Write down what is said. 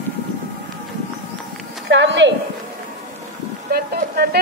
सामने। करते।